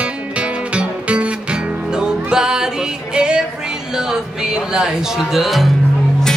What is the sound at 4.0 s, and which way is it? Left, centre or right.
Speech, centre.